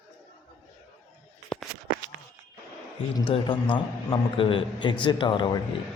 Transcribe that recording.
இந்த இடம்தான் நமக்கு எக்ஸிட் ஆகிற வழி.